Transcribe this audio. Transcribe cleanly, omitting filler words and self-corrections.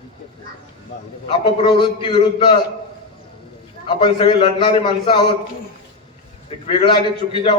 अपप्रवृत्ती विरुद्ध आपण सगळे लढणारे माणसं आहोत. एक वेगळा आणि चुकीच्या.